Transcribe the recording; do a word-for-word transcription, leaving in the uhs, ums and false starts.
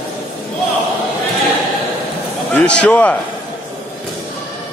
Еще.